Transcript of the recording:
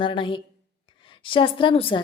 नाही. शास्त्रानुसार.